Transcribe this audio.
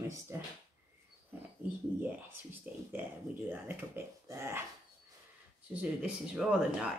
Mister. Yes, we stayed there. We do that little bit there. So this is rather nice.